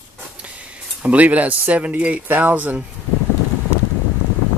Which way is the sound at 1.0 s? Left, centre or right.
Right.